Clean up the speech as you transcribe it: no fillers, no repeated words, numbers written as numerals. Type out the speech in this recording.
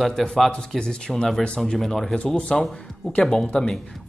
Artefatos que existiam na versão de menor resolução, o que é bom também.